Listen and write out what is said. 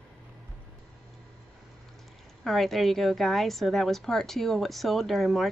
All right, there you go, guys. So that was part 2 of what sold during March.